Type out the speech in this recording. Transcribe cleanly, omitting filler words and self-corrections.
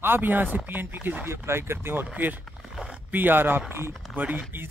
आप यहाँ से PNP के ज़रिए अप्लाई करते हैं और फिर PR आपकी बड़ी।